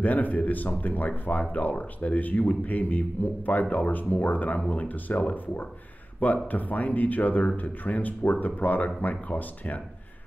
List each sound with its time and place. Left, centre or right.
0.0 s speech: left